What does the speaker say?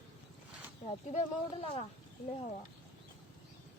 হ্যাঁ, তুই বের মোটর লাগা, লে হওয়া।